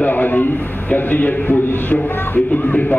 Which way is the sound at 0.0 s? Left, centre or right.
Left.